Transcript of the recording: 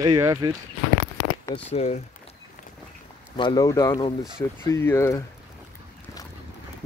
There you have it. That's my lowdown on this tree.